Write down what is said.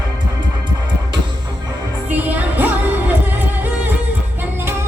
เสียงคนลือกันแล้ว